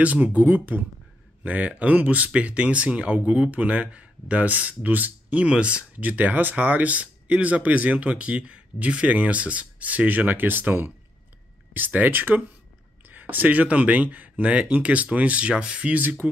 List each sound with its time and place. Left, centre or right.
0.0 s speech: right
5.9 s speech: right
15.9 s speech: right